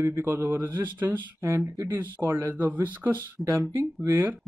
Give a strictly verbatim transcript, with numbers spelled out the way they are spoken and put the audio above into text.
Because of a resistance, and it is called as the viscous damping, where